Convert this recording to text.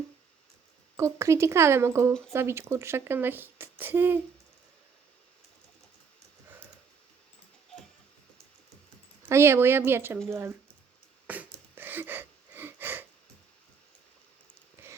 Tylko krytykale mogą zabić kurczaka na hit. Ty. A nie, bo ja mieczem byłem.